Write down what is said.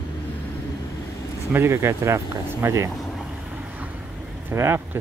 Смотри, какая травка, смотри. Травка.